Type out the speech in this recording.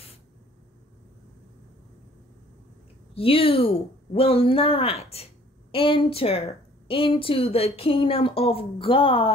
You will not enter into the kingdom of God.